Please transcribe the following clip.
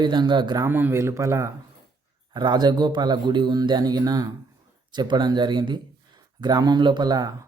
విధంగా గ్రామం వెలుపల రాజగోపాల గుడి ఉంది అని చెప్పడం జరిగింది. గ్రామం లోపల.